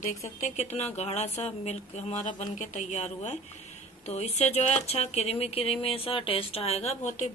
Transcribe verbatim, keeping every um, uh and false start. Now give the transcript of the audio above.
देख सकते हैं कितना गाढ़ा सा मिल्क हमारा बनके तैयार हुआ है। तो इससे जो है अच्छा क्रीमी क्रीमी सा टेस्ट आएगा, बहुत ही।